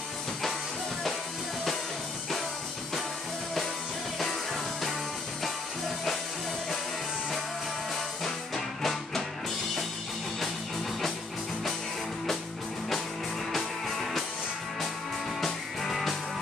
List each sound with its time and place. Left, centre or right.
8.2 s music: centre
13.5 s music: centre
15.4 s music: centre